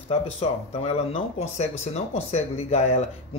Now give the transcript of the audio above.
Tá, pessoal? Então ela não consegue, você não consegue ligar ela com